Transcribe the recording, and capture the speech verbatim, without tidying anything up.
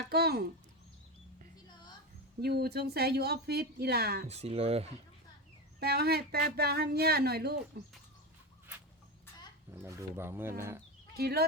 กล้อง อยู่สงสัยอยู่ออฟฟิศอีหลา ซิเลอร์ แปลให้แปลแปลให้ย่าหน่อยลูก มาดูบ่าวมืดนะฮะ ขี่รถ